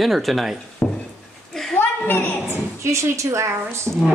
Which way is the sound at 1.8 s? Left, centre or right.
Left.